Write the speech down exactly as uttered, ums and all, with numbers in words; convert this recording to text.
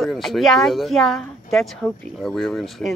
Ever gonna sleep Yeah, together? yeah, that's Hopi. Are we ever gonna sleep?